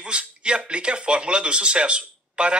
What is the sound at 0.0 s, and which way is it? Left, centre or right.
Speech, right.